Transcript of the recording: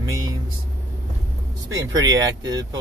Memes. Just being pretty active.